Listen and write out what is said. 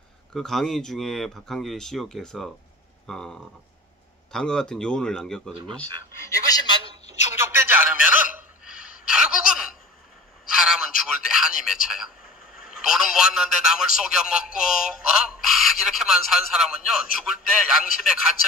그 강의 중에 박한길 CEO께서 다음과 같은 여운을 남겼거든요. 이것이 충족되지 않으면은 결국은 사람은 죽을 때 한이 맺혀요. 돈은 모았는데 남을 속여 먹고 막 이렇게만 산 사람은요, 죽을 때 양심의 가책.